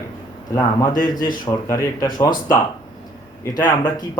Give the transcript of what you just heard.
তাহলে আমাদের যে সরকারি একটা সংস্থা, এটা আমরা কি